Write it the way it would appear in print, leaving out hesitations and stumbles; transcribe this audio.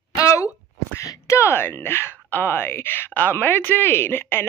Oh, done. I am 18 and